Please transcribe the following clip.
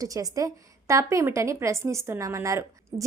చేస్తే తప్పేమిటని ప్రశ్నిస్తున్నామన్నారు.